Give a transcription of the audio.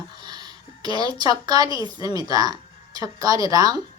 이렇게 젓갈이 있습니다. 젓갈이랑.